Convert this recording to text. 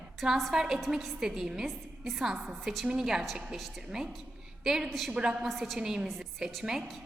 Transfer etmek istediğimiz lisansın seçimini gerçekleştirmek, devre dışı bırakma seçeneğimizi seçmek.